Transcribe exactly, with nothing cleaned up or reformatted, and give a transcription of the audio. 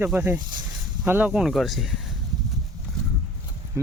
તો પછી હલો કોણ કરશે?